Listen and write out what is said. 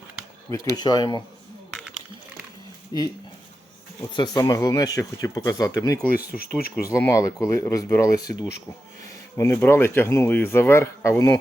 Відключаємо. І оце саме головне, що я хотів показати. Мені колись цю штучку зламали, коли розбирали сідушку. Вони брали, тягнули її заверх, а воно.